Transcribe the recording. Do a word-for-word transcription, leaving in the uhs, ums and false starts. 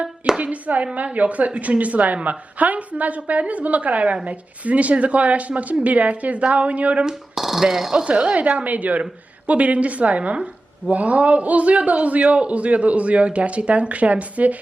İkinci slime mı? Yoksa üçüncü slime mı? Hangisini daha çok beğendiniz, buna karar vermek. Sizin işinizi kolaylaştırmak için bir kez daha oynuyorum. Ve o sırada veda ediyorum. Bu birinci slime'ım. Wow, uzuyor da uzuyor, uzuyor da uzuyor. Gerçekten kremsi.